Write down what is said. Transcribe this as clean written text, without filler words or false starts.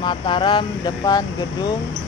Mataram depan gedung.